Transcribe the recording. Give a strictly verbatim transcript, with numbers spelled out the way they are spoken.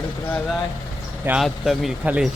જાય. આજ તમે ખાલી.